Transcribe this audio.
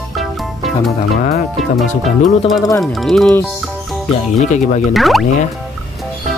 Pertama-tama kita masukkan dulu teman-teman yang ini. Yang ini kaki bagian depannya ya.